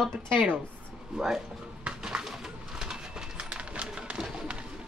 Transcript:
Potatoes. Right.